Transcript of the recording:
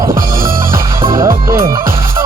Okay.